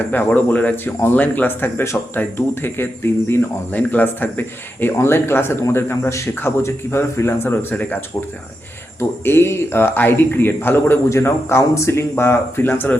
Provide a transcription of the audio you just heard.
থাকবে। আবারও বলে রাখছি, অনলাইন ক্লাস থাকবে, সপ্তাহে 2 থেকে 3 দিন অনলাইন ক্লাস থাকবে। এই অনলাইন ক্লাসে তোমাদেরকে আমরা শেখাবো যে কীভাবে ফ্রিল্যান্সার ওয়েবসাইটে কাজ করতে হয়। তো এই আইডি ক্রিয়েট ভালো করে বুঝে নাও, কাউন্সিলিং বা ফ্রিল্যান্সার।